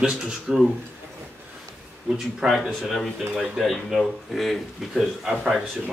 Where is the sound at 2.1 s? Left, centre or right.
Centre.